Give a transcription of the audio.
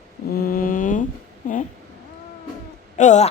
อืมฮะเออ